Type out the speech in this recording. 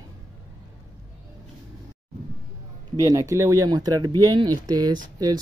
Bien, aquí le voy a mostrar bien. Este es el